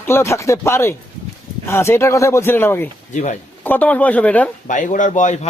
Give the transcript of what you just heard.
থাকলেও থাকতে পারে। আচ্ছা, এটার কথাই বলছিলেন আমাকে। জি ভাই। কত মাস বয়স হবে এটার? ভাই, গোড়ার বয়স।